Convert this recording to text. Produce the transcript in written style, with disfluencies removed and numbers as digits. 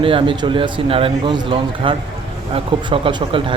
আমি চলে আসি নারায়ণগঞ্জ লঞ্চ ঘাট। খুব সকাল সকাল।